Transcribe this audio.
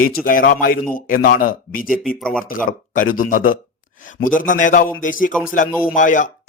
ജയിച്ചു കയറാമായിരുന്നു എന്നാണ് BJP പ്രവർത്തകർ കരുതുന്നത്. മുതിർന്ന നേതാവും ദേശീയ കൗൺസിൽ അംഗവുമായ